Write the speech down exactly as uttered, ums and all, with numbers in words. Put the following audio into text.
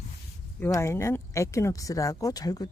이 아이는 에키놉스라고 절구.